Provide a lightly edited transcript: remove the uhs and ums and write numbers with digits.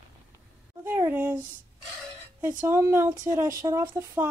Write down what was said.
Well, there it is. It's all melted. I shut off the fire.